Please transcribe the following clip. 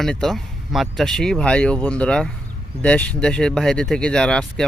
সম্মানিত মাছ চাষি ভাই ও বন্ধুরা, দেশের বাইরে থেকে যারা আজকে।